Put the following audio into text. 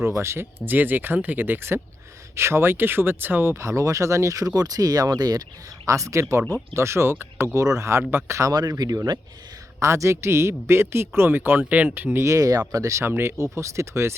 প্রবাসে যে যেখান থেকে দেখছেন সবাইকে শুভেচ্ছা ও ভালোবাসা জানিয়ে শুরু করছি আমাদের আজকের পর্ব। দর্শক, গরুর হাট বা খামারের ভিডিও নয়, আজ একটি ব্যতিক্রমী কন্টেন্ট নিয়ে আপনাদের সামনে উপস্থিত হয়েছি।